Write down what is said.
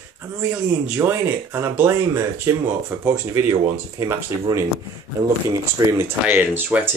I'm really enjoying it, and I blame Chinwalk for posting a video once of him actually running and looking extremely tired and sweaty.